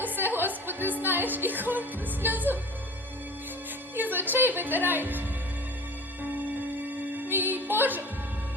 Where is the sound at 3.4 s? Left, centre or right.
Right.